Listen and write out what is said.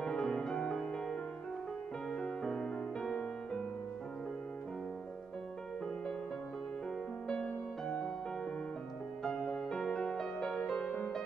(no speech)